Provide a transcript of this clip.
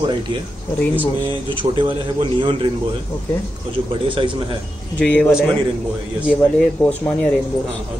Variety है rainbow. इसमें जो छोटे वाले है वो नियॉन रेनबो है। ओके। और जो बड़े साइज में है जो ये वाले रेनबो है। ये वाले बोस्मानिया रेनबो। हाँ, और